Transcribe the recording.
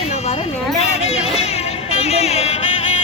நான் வர நேரம். ரொம்ப.